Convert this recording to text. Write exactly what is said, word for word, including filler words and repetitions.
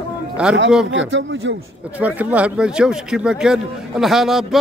عرقوب تبارك الله ما جاوش كما كان الهلابه.